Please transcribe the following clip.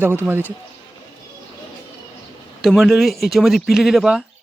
दाखवतो तुम्हाला याच्यात. तर मंडळी, याच्यामध्ये पिले दिले पहा.